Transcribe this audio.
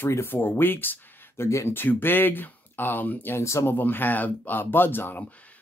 3 to 4 weeks. They're getting too big, and some of them have buds on them.